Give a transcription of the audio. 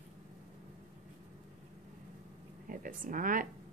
If it's not,